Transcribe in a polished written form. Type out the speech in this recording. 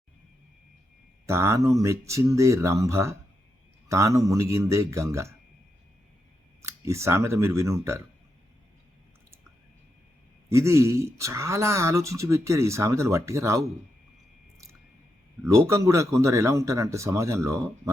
తాను మెచ్చిందే రంభ, తాను మునిగిందే గంగ. ఈ సామెత మీరు విని ఉంటారు. ఇది చాలా ఆలోచించి పెట్టారు. ఈ సామెతలు వట్టిగా రావు. లోకం కూడా కొందరు ఎలా ఉంటారంటే సమాజంలో.